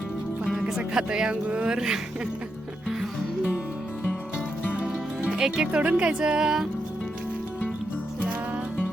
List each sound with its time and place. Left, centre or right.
0.8 s speech: centre
4.8 s speech: centre